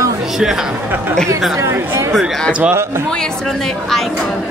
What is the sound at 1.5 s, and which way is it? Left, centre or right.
Speech, right.